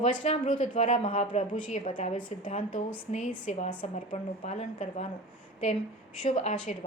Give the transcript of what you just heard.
વચનામૃત દ્વારા મહાપ્રભુજીએ બતાવેલ સિદ્ધાંતો સ્નેહ, સેવા, સમર્પણનું પાલન કરવાનું તેમ શુભ આશીર્વાદ.